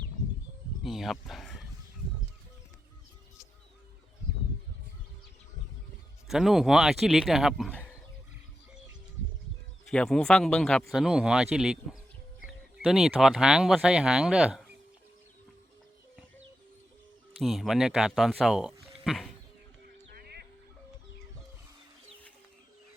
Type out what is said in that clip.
นี่ครับ สนูหัวอะคริลิกนะครับ เสียบหูฟังเบิ้งครับสนูหัวอะคริลิก ตัวนี้ถอดหางว่าใส่หางเด้อ นี่บรรยากาศตอนเช้า